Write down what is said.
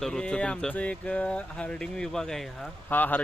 रोजचं तुमचं? हे आमचं एक हार्डिंग विभाग आहे हा. हा.